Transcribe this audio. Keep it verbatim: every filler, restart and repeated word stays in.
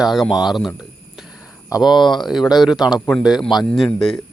ആകെ മാറുന്നുണ്ട്. അപ്പോൾ ഇവിടെ ഒരു തണുപ്പുണ്ട്, മഞ്ഞുണ്ട്.